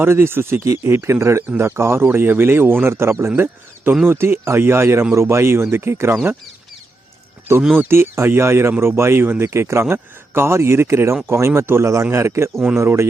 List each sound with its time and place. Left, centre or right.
0.0 s speech: right
1.5 s speech: right
7.9 s speech: right
12.1 s speech: right